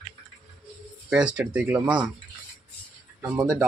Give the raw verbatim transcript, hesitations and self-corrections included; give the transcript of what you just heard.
Paste எடுத்துக்கலாமா? நம்ம வந்து.